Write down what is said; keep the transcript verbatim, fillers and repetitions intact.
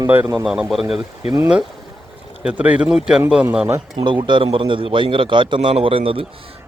ഉണ്ടായിരുന്നെന്നാണ് പറഞ്ഞത്. ഇന്ന് എത്ര? ഇരുന്നൂറ്റി അൻപത് എന്നാണ് നമ്മുടെ കൂട്ടുകാരൻ പറഞ്ഞത്. ഭയങ്കര കാറ്റെന്നാണ് പറയുന്നത്.